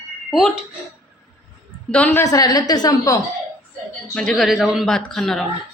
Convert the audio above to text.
उठ, दोन घास राहिले ते संपव, म्हणजे घरी जाऊन भात खाणार आहोत.